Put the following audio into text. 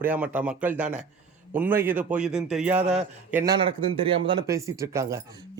அப்படியாமட்ட மக்கள் தானே. உண்மை எது பொய்யுதுன்னு தெரியாத, என்ன நடக்குதுன்னு தெரியாமல் தானே பேசிகிட்டு இருக்காங்க.